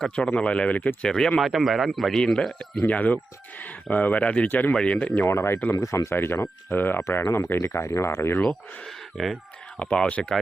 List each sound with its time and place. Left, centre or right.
0.0 s speech: centre
1.0 s a man's voice: centre
1.4 s a man's voice: centre
2.8 s speech: left
4.4 s speech: left
4.7 s speech: centre
5.3 s speech: left
5.8 s speech: left
6.1 s speech: left
7.3 s speech: left
9.1 s a man's voice: centre
9.7 s speech: left